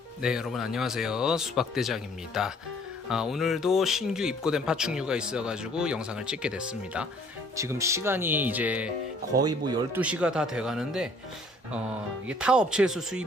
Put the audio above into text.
네, 여러분 안녕하세요. 수박대장입니다. 오늘도 신규 입고된 파충류가 있어가지고 영상을 찍게 됐습니다. 지금 시간이 이제 거의 뭐 12시가 다 돼가는데 이게 타 업체에서 수입